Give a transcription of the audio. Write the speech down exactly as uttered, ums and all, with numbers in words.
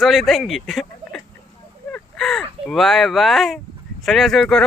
ચોલી થઈ ગઈ. Bye bye, સણિયા ચોળી.